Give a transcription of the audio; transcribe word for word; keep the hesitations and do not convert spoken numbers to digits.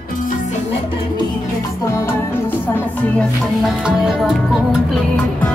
Si me permites todas tus fantasías te las puedo cumplir.